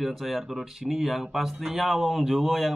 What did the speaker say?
Dengan saya Arturo di sini yang pastinya wong Jowo yang